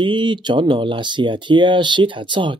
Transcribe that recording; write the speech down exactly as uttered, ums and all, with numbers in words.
Cho nó là xìa thia sĩ thả cho.